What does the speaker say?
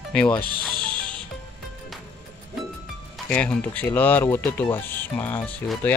Nih bos. Oke, untuk sealer wutuh tuh bos, masih wutuh ya.